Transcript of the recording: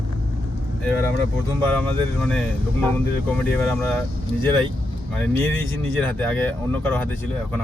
এবার আমরা প্রথমবার আমাদের মানে লোকনাথ মন্দিরের কমিটি এবার আমরা নিজেরাই মানে নিয়ে নিয়েছি নিজের হাতে, আগে অন্য কারো হাতে ছিল, এখন।